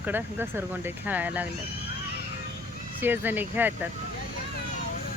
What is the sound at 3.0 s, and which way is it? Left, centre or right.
Speech, centre.